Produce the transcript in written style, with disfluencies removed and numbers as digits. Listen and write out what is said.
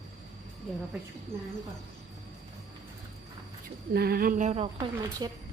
เดี๋ยวเราไปชุบน้ำก่อน ชุบน้ำแล้วเราค่อยมาเช็ด